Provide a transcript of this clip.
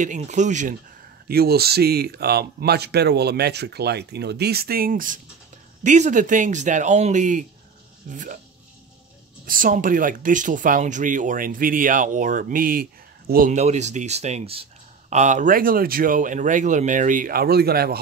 Inclusion, you will see much better volumetric light. You know, these things, these are the things that only somebody like Digital Foundry or NVIDIA or me will notice these things. Regular Joe and regular Mary are really going to have a